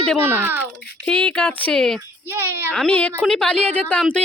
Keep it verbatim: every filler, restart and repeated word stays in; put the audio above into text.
দেবো না। ঠিক আছে, আমি এক্ষুনি পালিয়ে যেতাম, তুই।